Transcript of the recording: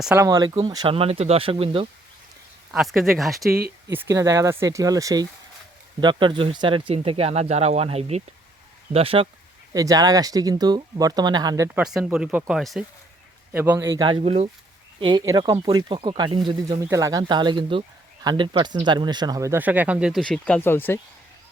আসসালামু আলাইকুম সম্মানিত দর্শকবৃন্দ, আজকে যে ঘাসটি স্ক্রিনে দেখা যাচ্ছে এটি হলো সেই ডক্টর জহির স্যারের চীন থেকে আনা জারা ওয়ান হাইব্রিড। দর্শক, এই জারা ঘাসটি কিন্তু বর্তমানে 100% পরিপক্ক হয়েছে এবং এই ঘাসগুলো এরকম পরিপক্ক কাটিং যদি জমিতে লাগান তাহলে কিন্তু 100% জার্মিনেশন হবে। দর্শক, এখন যেহেতু শীতকাল চলছে,